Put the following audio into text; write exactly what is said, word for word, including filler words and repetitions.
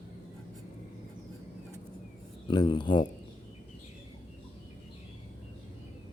หนึ่งหก